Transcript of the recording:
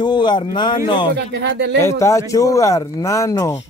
Sugar, nano. Está Sugar, nano.